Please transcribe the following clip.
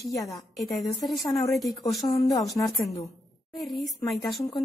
Isila da eta edozer esan aurretik oso ondo hausnartzen du. Berriz, maitasun.